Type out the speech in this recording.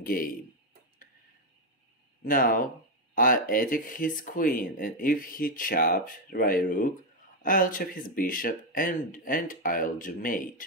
Game. Now I attack his queen, and if he chopped my rook, I'll chop his bishop and I'll do mate.